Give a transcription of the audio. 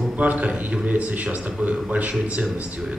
Парка является сейчас такой большой ценностью.